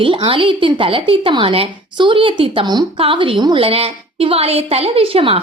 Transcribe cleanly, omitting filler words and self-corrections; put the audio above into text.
ஆலயத்தின் தல தீர்த்தமான சூரிய தீர்த்தமும் காவிரியும் உள்ளன. இவ்வாலய தல விஷயமாக.